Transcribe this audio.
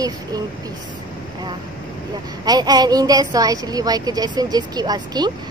Live in peace. Yeah. And in that song, actually, Michael Jackson just keep asking.